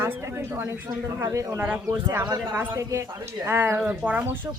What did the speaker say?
কাজটা কিন্তু অনেক সুন্দরভাবে ওনারা করছে। আমাদের কাছ থেকে পরামর্শ।